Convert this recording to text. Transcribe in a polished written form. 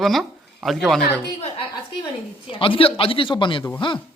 না, আজকে বানিয়ে দেবো। আজকেই বানিয়ে দিচ্ছি। আজকেই সব বানিয়ে দেবো। হ্যাঁ।